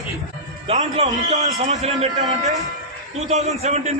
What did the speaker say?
దాంట్లో ముఖ్యమైన సమస్యలు ఏం పెట్టామంటే 2017.